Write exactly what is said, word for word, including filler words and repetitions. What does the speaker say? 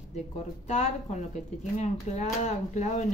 de cortar con lo que te tiene anclada, anclado en